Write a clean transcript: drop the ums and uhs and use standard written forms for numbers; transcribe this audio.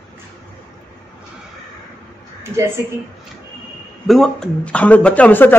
जैसे कि भाई वो हमें बच्चा हमेशा।